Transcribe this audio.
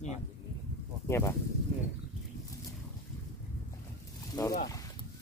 เงียบ เงียบอ่ะ